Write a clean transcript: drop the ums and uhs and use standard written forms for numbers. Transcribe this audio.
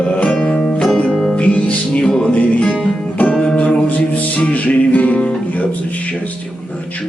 Були б пісні вони, були б друзі всі живі, я б за щастям на.